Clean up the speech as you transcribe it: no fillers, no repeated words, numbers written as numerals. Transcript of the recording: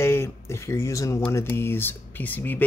If you're using one of these PCB